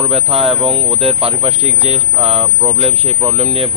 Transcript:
ব্যথা এবং ওদের পারিপার্শ্বিক যে প্রবলেম, সেই প্রবলেম নিয়ে।